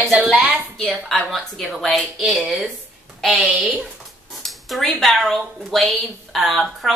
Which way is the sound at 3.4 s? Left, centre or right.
Centre.